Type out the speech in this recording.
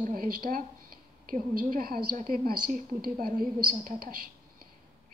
2018 که حضور حضرت مسیح بوده برای وساطتش.